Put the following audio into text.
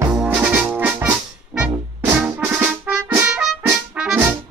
(no speech)